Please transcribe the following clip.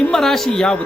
ನಿಮ್ಮ ರಾಶಿ ಯಾವುದು?